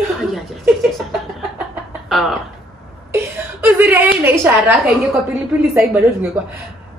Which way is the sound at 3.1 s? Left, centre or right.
Centre.